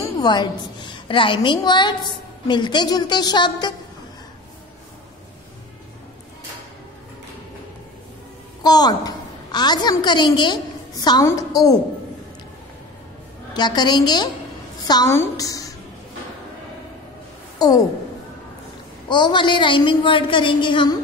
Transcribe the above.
Words, rhyming words, मिलते जुलते शब्द। कॉट, आज हम करेंगे साउंड ओ। क्या करेंगे? साउंड ओ। ओ वाले राइमिंग वर्ड करेंगे हम।